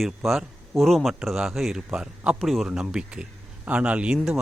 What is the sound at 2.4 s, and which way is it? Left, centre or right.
Speech, centre.